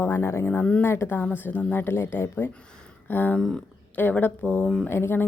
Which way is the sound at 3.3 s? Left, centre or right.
Centre.